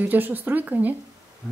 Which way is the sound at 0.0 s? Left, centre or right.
Right.